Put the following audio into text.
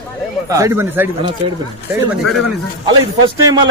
Side ಬನ್ನಿ, side ಬನ್ನಿ, side ಬನ್ನಿ. ಅಲ್ಲ, ಇದು ಫಸ್ಟ್ ಟೈಮ್ ಅಲ್ಲ.